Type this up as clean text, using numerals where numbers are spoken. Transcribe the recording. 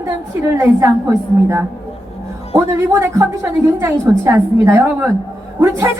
티를 내지 않고 있습니다. 오늘 이분의 컨디션이 굉장히 좋지 않습니다. 여러분, 우리 최.